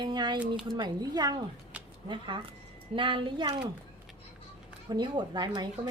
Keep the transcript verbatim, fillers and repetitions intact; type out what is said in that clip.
ยังไงมีคนใหม่หรือยังนะคะ นานหรือยัง คนนี้โหดร้ายไหมก็ไม่